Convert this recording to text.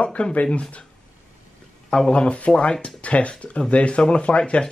Not convinced. I will have a flight test of this. I want to flight test.